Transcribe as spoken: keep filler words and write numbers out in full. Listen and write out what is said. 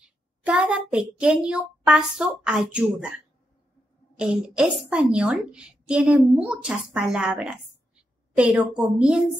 Cada pequeño paso ayuda. El español tiene muchas palabras, pero comienza.